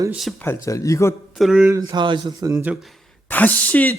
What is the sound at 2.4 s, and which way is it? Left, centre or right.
Speech, right.